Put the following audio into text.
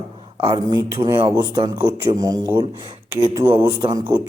আর মিথুনে অবস্থান করছে মঙ্গল, কেতু অবস্থান করছে।